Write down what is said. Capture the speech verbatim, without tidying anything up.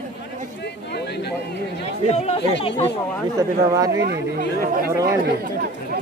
Eh, bisa di bawah ini di Morowali.